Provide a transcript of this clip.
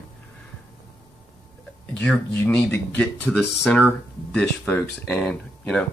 You need to get to the center dish, folks, and you know,